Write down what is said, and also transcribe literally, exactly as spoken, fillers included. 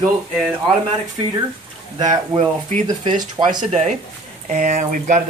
Built an automatic feeder that will feed the fish twice a day, and we've got it.